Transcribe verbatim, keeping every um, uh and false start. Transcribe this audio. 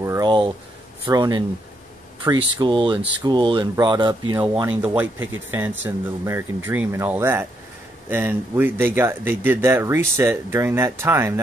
We're all thrown in preschool and school and brought up, you know, wanting the white picket fence and the American dream and all that. And we they got they did that reset during that time.